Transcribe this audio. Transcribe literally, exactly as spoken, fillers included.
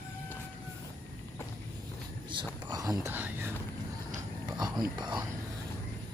So, paahon tayo. Paahon, paahon.